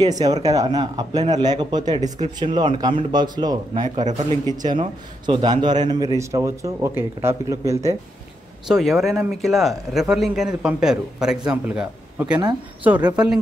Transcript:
Case ఎవరికైనా అప్లైనర్ లేకపోతే డిస్క్రిప్షన్లో అండ్ కామెంట్ బాక్స్లో నా యొక్క రెఫర్ లింక్ ఇచ్చాను. సో దాని ద్వారా అయినా మీరు రిజిస్టర్ అవ్వచ్చు. ఓకే, ఇక టాపిక్లోకి వెళ్తే, సో ఎవరైనా మీకు ఇలా రెఫర్ లింక్ అనేది పంపారు ఫర్ ఎగ్జాంపుల్గా, ఓకేనా. So refer link